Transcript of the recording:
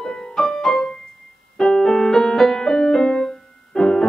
(no speech)